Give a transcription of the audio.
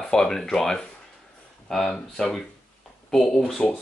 A 5-minute drive. So we bought all sorts.